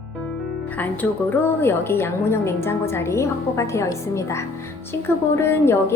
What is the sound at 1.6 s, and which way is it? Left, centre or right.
A woman's voice, centre.